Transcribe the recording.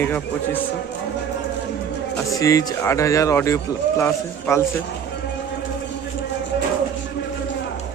Mega 2500 আর CH 8000 audio প্লাসে পালসে।